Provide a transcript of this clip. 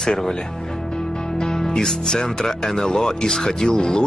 Из центра НЛО исходил луч.